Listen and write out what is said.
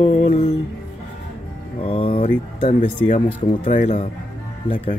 Ahorita investigamos cómo trae la